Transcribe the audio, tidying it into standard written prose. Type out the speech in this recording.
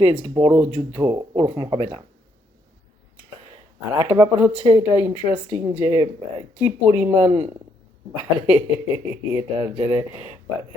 বড় যুদ্ধ ওরকম হবে না। আর একটা ব্যাপার হচ্ছে, এটা ইন্টারেস্টিং যে কি পরিমাণ আরে এটার যে।